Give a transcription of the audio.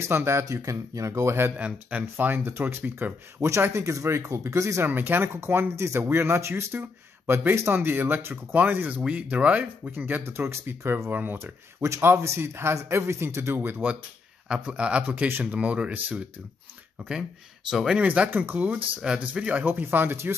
On that, you can, go ahead and find the torque speed curve, which I think is very cool because these are mechanical quantities that we are not used to, but based on the electrical quantities as we derive, we can get the torque speed curve of our motor, which obviously has everything to do with what application the motor is suited to. Okay, so anyways, that concludes this video. I hope you found it useful.